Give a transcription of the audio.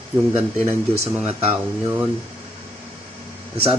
Yung ganti ng Diyos sa mga taong yon. Ang sabi